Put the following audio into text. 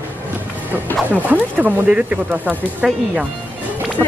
でもこの人がモデルってことはさ、絶対いいやん。